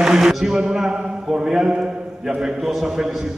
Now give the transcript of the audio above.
Reciban una cordial y afectuosa felicitación.